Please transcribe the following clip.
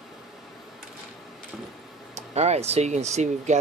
Alright, so you can see we've got